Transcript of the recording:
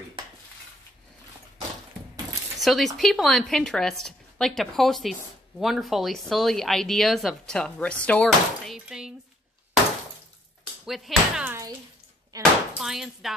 So these people on Pinterest like to post these wonderfully silly ideas of to restore and save things. With him and I and an appliance.